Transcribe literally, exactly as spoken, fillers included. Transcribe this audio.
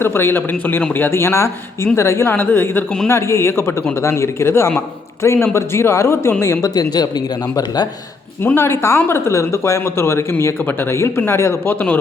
சிறப்பு ரயில் அப்படின்னு சொல்லிட முடியாது. ஏன்னா இந்த ரயிலானது இதற்கு முன்னாடியே இயக்கப்பட்டு கொண்டு தான் இருக்கிறது. ஆமாம், train number zero அறுபத்தி ஒன்று எண்பத்தி அஞ்சு அப்படிங்கிற நம்பரில் முன்னாடி தாம்பரத்திலிருந்து கோயம்புத்தூர் வரைக்கும் இயக்கப்பட்ட ரயில் பின்னாடி அது போத்தனூர்.